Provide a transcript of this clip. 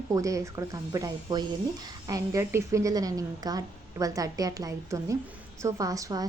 పూజ చేసుకోవడం కంప్లీట్ అయిపోయింది. And tiffin చేయాలి నేను ఇంకా 12:30 అట్లా అవుతుంది. So fast.